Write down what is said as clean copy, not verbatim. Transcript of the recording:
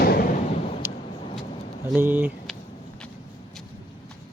आणि.